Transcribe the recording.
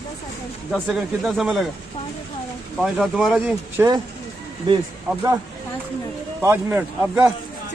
10 second. कितना समय लगा? 5। तुम्हारा जी? 6:20। आपका? 5 मिनट। 5 मिनट। आपका?